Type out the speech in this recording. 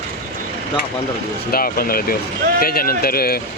10-15 दिवस. 10-15 दिवस. त्याच्यानंतर.